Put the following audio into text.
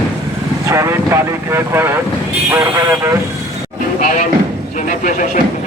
শ্রমিক মালিক এক হয়ে গড়ব দেশ। আওয়াল জেলা প্রশাসক।